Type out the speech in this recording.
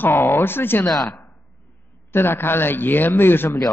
好事情呢，在他看来也没有什么了。